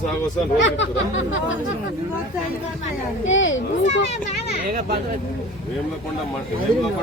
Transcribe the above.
సాగొస్తాను రోజు చెప్తురా. వేములకొండ.